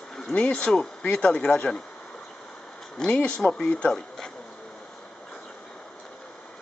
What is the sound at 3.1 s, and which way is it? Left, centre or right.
Speech, left.